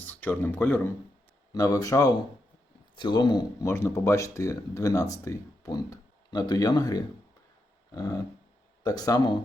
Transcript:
З чорним кольором. На Вевшау в цілому можна побачити 12-й пункт. На Туянгрі так само.